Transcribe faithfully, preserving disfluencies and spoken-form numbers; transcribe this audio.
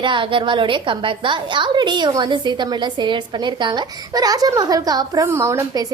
அகர்வாலோடைய comeback தான். Already இவங்க வந்து ஜீ தமிழ்ல சீரியல்ஸ் பண்ணியிருக்காங்க. ராஜா மகளுக்கு அப்புறம் மௌனம் பேசி.